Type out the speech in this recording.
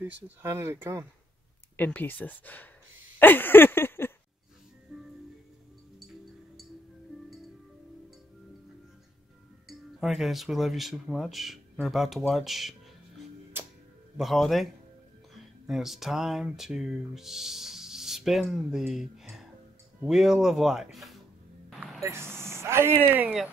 Pieces? How did it come? In pieces. Alright guys, we love you super much. We're about to watch The Holiday. And it's time to spin the wheel of life. Exciting!